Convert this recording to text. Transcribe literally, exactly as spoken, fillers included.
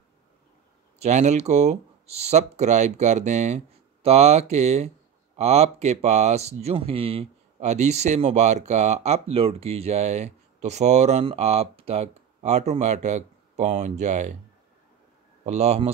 Channel को subscribe कर दें ताकि आपके पास जो ही हदीस मुबारक अपलोड की जाए तो फ़ौरन आप तक ऑटोमेटिक पहुंच जाए। अल्लाहुम्मा।